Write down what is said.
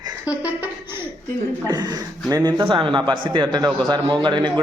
నేను తింటా స్వామి, నా పరిస్థితి ఏంటంటే ఒకసారి మోంగడికి కూడా.